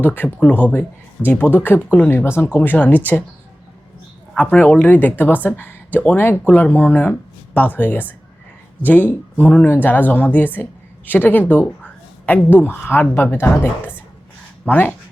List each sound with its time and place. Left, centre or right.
0.0 s speech: left
4.4 s speech: centre